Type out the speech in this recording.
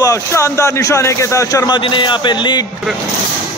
शानदार निशाने के साथ शर्मा जी ने यहाँ पे लीड।